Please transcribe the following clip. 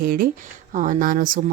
ಹೇಳಿ ನಾನು.